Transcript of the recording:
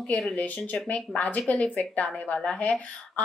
के रिलेशनशिप में एक मैजिकल इफेक्ट आने वाला है।